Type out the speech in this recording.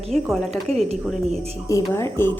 গিয়ে গলাটাকে রেডি করে নিয়েছি। এবার এই